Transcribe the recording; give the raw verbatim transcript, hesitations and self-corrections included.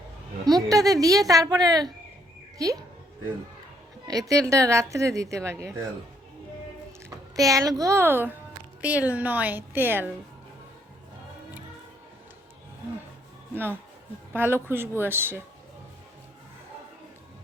মুখটাতে দিয়ে তারপরে কি তেল। এই তেলটা রাত্রে দিতে লাগে। তেল। তেল গো, তেল নয় তেল। না, ভালো খুশবু আসছে।